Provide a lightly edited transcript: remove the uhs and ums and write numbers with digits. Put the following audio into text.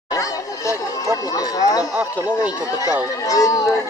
Kijk, hoppakee. En daarachter nog eentje op het touw.